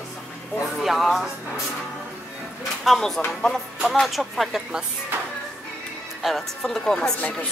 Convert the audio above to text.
Of ya. Tamam o zaman. Bana çok fark etmez. Evet, fındık olmasın.